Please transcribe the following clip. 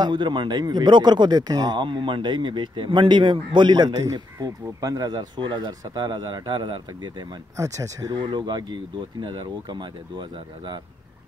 उधर मंडई में ब्रोकर को देते हैं। हाँ, हम मंडई में बेचते हैं। मंडी में बोली लगती है। 15,000, 16,000, 17,000, 18,000 तक देते हैं मन। अच्छा। फिर वो लोग आगे 2-3 हज़ार वो कमाते हैं, 2,000, 1,000।